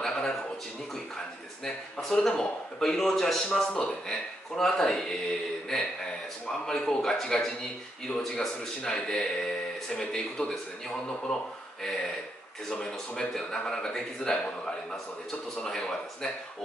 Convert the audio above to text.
なかなか落ちにくい感じですね。それでもやっぱり色落ちはしますのでね、この辺り、そこあんまりこうガチガチに色落ちがするしないで、攻めていくとですね、日本のこの、手染めの染めっていうのはなかなかできづらいものがありますので、ちょっとその辺はですね、